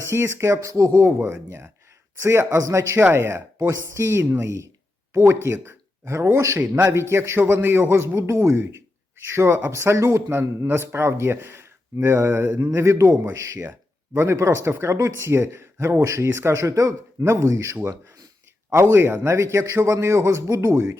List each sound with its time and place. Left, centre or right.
0.0 s a man's voice: right
1.0 s a man's voice: right